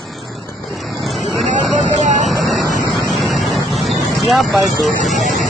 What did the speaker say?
Siapa itu?